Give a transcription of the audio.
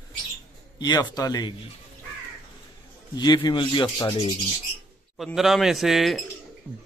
ये हफ्ता लेगी, ये फीमेल भी हफ्ता लेगी। 15 में से।